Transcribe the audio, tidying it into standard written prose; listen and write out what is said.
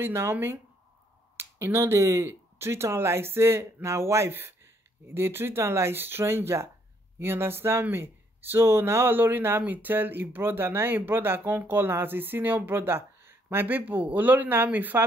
Naomi, e no dey treat am like say na wife. E dey treat am like stranger. You understand me? So na Olori Naomi tell im brother, na im brother come call am as a senior brother. My pipo, Olori Naomi.